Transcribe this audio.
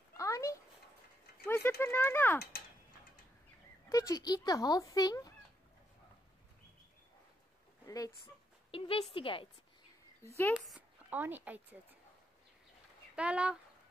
Arnie, where's the banana? Did you eat the whole thing? Let's investigate. Yes, Arnie ate it. Bella,